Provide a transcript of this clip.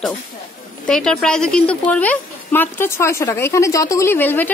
তো এটার প্রাইসে কিন্তু পড়বে মাত্র 600 টাকা। এখানে যতগুলি ভেলভেটের।